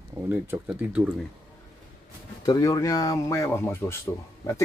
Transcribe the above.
Oh, ini joknya tidur nih. Interiornya mewah Mas Bos tuh. Matic.